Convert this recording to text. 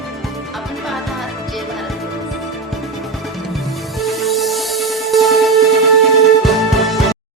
आपण पाहत आहात जय भारत न्यूज.